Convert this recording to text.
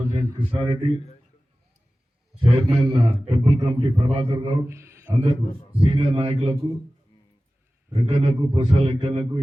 President Krishna Reddy, chairman temple committee Prabhakar Goud, అందరు senior నాయకులకు, వెంకన్నకు, పోషాల వెంకన్నకు.